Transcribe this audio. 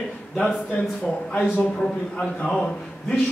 That stands for isopropyl alcohol. This